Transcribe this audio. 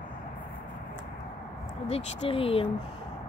D4M.